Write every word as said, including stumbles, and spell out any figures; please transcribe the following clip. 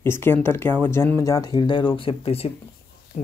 इसके अंतर क्या होगा, जन्मजात हृदय रोग से प्रसिद्ध।